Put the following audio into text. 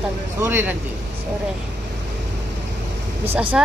Sore nanti. Sore. Habis asar.